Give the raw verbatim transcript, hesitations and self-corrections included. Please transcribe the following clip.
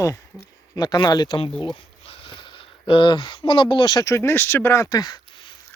Ну, на каналі там було. Е, можна було ще чуть нижче брати.